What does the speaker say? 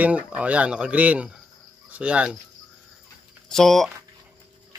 Oh, yan, naka-green. So, yan. So,